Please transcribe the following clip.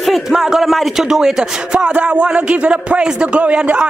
Fit, my God Almighty, to do it. Father, I want to give you the praise, the glory, and the honor.